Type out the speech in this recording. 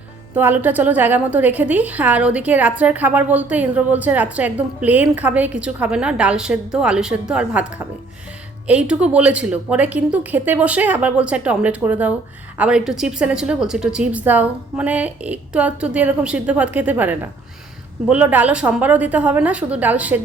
তো আলুটা চলো জায়গা মতো রেখে দিই। আর ওদিকে রাত্রের খাবার বলতে ইন্দ্র বলছে রাত্রে একদম প্লেন খাবে, কিছু খাবে না, ডাল সেদ্ধ, আলু সেদ্ধ আর ভাত খাবে, এইটুকু বলেছিল। পরে কিন্তু খেতে বসে আবার বলছে একটা অমলেট করে দাও, আবার একটু চিপস এনেছিল, বলছে একটু চিপস দাও, মানে একটু একটু দিয়ে এরকম সিদ্ধ ভাত খেতে পারে না। বললো ডালও সোমবারও দিতে হবে না, শুধু ডাল সেদ্ধ।